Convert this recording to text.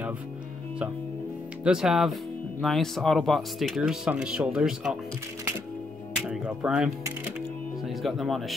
Of. So, does have nice Autobot stickers on his shoulders. Oh, there you go, Prime. So he's got them on his